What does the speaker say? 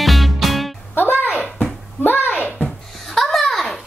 Ô mãe! Mãe! Ô mãe!